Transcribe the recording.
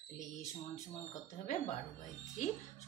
তাহলে এ সমান সমান কত হবে? 12/3।